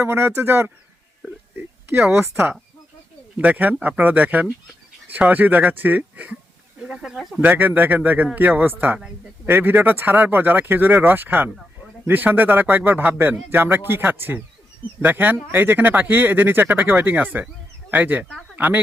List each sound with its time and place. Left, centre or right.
0.0 s a man's voice: right
3.3 s speech: right
6.8 s speech: centre
7.4 s a man's voice: right